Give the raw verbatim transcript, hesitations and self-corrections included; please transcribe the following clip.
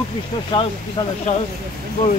Gitmiş şahıs, bir tane şahıs.